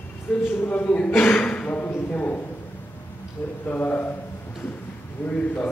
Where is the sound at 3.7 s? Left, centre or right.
Left.